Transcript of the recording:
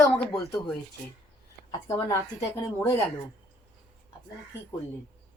আমাকে বলতে হয়েছে। আজকে আমার নাতিটা এখানে মরে গেল, আপনারা কি করলেন?